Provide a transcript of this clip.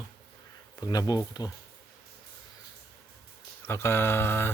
Pag nabuo ko to. Baka.